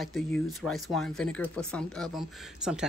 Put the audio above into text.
Like to use rice wine vinegar for some of them. Sometimes.